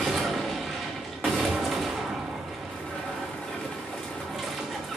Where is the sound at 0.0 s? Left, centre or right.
Centre.